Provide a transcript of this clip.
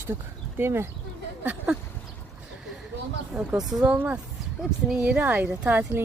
Değil mi? Okulsuz olmaz. Hepsinin yeri ayrı. Tatilin.